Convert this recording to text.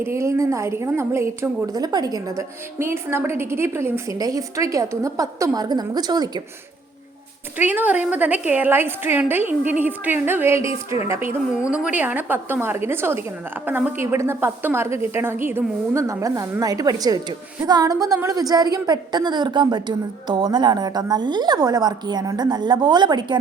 ഏരിയയിൽ നിന്നായിരിക്കണം നമ്മൾ ഏറ്റവും കൂടുതൽ പഠിക്കേണ്ടത്. മീൻസ് നമ്മുടെ ഡിഗ്രി പ്രിലിംസിന്റെ ഹിസ്റ്ററിക്കകത്തുനിന്ന് 10 മാർക്ക് നമുക്ക് ചോദിക്കും. ഹിസ്റ്ററി എന്ന് പറയുമ്പോൾ തന്നെ കേരള ഹിസ്റ്ററി ഉണ്ട്, ഇന്ത്യൻ ഹിസ്റ്ററി ഉണ്ട്, വേൾഡ് ഹിസ്റ്ററി ഉണ്ട്. അപ്പോൾ ഇത് മൂന്നും കൂടിയാണ് 10 മാർക്കിന് ചോദിക്കുന്നത്. അപ്പോൾ നമുക്ക് ഇവിടുന്ന് 10 മാർക്ക് കിട്ടണമെങ്കിൽ ഇത് മൂന്നും നമ്മൾ നന്നായിട്ട് പഠിച്ചേ പറ്റൂ. ഇത് കാണുമ്പോൾ നമ്മൾ വിചാരിക്കും പെട്ടെന്ന് തീർക്കാൻ പറ്റുമെന്ന്. തോന്നലാണ് കേട്ടോ. നല്ലപോലെ വർക്ക് ചെയ്യാനുണ്ട്, നല്ലപോലെ പഠിക്കാൻ.